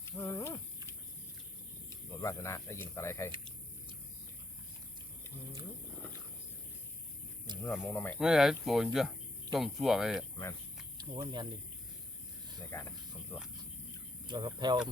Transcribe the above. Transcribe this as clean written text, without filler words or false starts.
หมดวาสนาได้ยินสไลด์ไข่ เนื้อมงน้ำใหม่ ไม่ได้ตัวเยอะต้มซั่วไป แม่น โอ้ยแม่นดิ ในการสมตัว แล้วก็แผ่ว